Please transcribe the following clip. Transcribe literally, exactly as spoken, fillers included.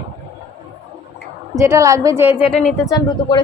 যেটা লাগবে, যে যেটা নিতে চান দ্রুত করে।